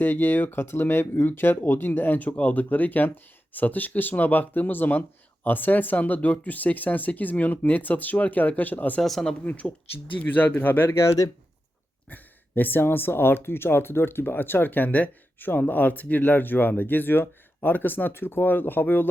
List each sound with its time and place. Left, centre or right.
0.0 s speech: left
9.0 s speech: centre
9.4 s speech: left
10.8 s speech: left
12.0 s speech: left